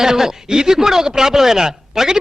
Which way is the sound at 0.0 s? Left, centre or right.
Centre.